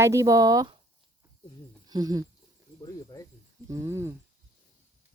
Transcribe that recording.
ายดีบ่ บ่ดื้อไปสิ อืม